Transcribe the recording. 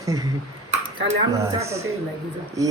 ખાલી આમ ચાખો, કેવી લાગી છે?